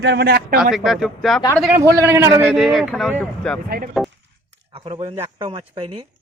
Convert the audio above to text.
মানে একটা মাছ আশিকদা চুপচাপ, এখানেও চুপচাপ। এখনো পর্যন্ত একটাও মাছ পাইনি।